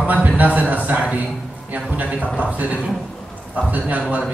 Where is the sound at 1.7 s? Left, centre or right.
Right.